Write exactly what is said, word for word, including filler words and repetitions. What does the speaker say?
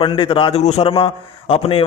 पंडित राजगुरु शर्मा अपने।